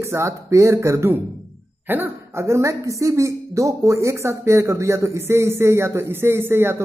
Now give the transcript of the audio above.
साथ पेयर कर दूं, है ना, अगर मैं किसी भी दो को एक साथ पेयर कर दूं, या तो इसे इसे, या तो इसे इसे, या तो